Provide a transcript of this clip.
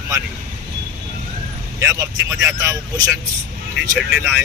माने या बाबतीमध्ये आता उपोषण मी छेडलेलं आहे.